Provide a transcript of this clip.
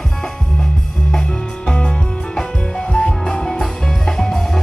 (no speech)